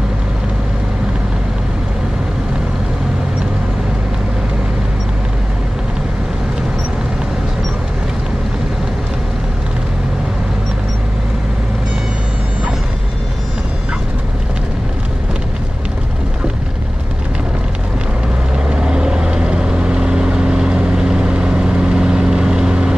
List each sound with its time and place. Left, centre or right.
18.7 s vehicle: right